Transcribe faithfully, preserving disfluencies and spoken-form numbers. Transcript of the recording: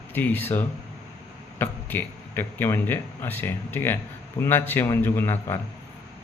तीस टक्के. टक्के म्हणजे असे, ठीक आहे. पुन्हा छे म्हणजे गुणाकार.